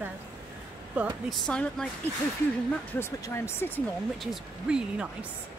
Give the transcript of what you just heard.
But the Silentnight Ecofusion mattress, which I am sitting on, which is really nice.